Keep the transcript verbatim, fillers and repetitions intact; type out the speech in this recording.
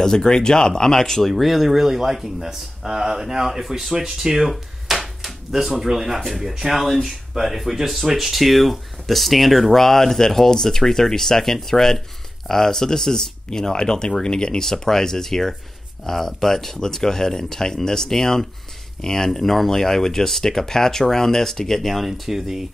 Does a great job. I'm actually really, really liking this. Uh, now, if we switch to, this one's really not gonna be a challenge, but if we just switch to the standard rod that holds the three thirty-second thread, uh, so this is, you know, I don't think we're gonna get any surprises here, uh, but let's go ahead and tighten this down. And normally I would just stick a patch around this to get down into the